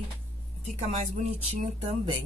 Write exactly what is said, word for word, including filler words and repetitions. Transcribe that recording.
Fica mais bonitinho também.